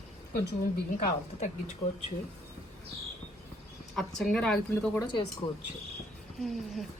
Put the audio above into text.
కొంచెం బియ్యం కావాలంటే తగ్గించుకోవచ్చు. అచ్చంగా రాగిపిండితో కూడా చేసుకోవచ్చు.